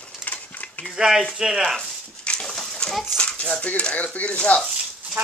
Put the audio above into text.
You guys sit down. I gotta figure this out.